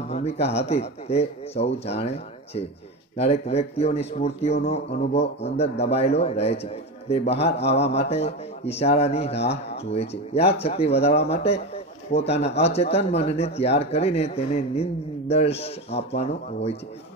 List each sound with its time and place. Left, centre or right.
0.1 s speech: left
9.3 s speech: left
9.8 s a man's voice: left